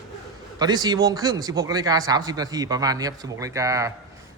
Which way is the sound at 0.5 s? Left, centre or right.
Centre.